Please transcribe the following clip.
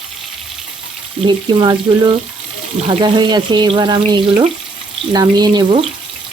ভেটকি মাছগুলো ভাজা হয়ে গেছে, এবার আমি এগুলো নামিয়ে নেব।